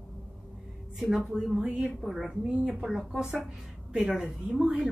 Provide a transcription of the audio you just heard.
Si no pudimos ir por los niños, por las cosas, pero les dimos el